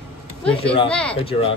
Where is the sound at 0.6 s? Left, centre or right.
Centre.